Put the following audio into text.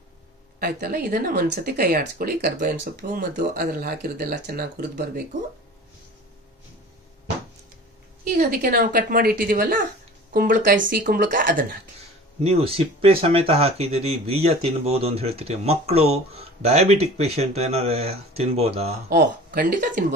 ಆಯ್ತಲ್ಲ, ಇದನ್ನು ಒಂದ್ಸತಿ ಕೈ ಆಡಿಸ್ಕೊಳ್ಳಿ. ಕರ್ಬೇವಿನ ಸೊಪ್ಪು ಮತ್ತು ಅದರಲ್ಲಿ ಹಾಕಿರೋದೆಲ್ಲ ಚೆನ್ನಾಗಿ ಹುರಿದು ಬರಬೇಕು. ಈಗ ಅದಕ್ಕೆ ನಾವು ಕಟ್ ಮಾಡಿ ಇಟ್ಟಿದ್ದೀವಲ್ಲ ಕುಂಬಳಕಾಯಿ, ಸಿಹಿ ಕುಂಬಳಕಾಯಿ, ಅದನ್ನು ಹಾಕಿ. ನೀವು ಸಿಪ್ಪೆ ಸಮೇತ ಹಾಕಿದಿರಿ, ಬೀಜ ತಿನ್ಬೋದು ಅಂತ ಹೇಳ್ತೀರಿ. ಮಕ್ಕಳು ಡಯಾಬಿಟಿಕ್ ಪೇಷಂಟ್ ಏನಾರು ತಿನ್ಬೋದಾ? ಓ, ಖಂಡಿತ ತಿನ್ಬೋದು.